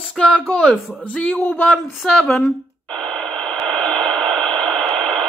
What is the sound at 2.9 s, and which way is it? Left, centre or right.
Radio, centre.